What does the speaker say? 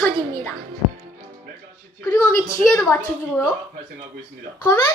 맞춰집니다. 그리고 여기 뒤에도 맞춰지고요. 발생하고 있습니다. 그러면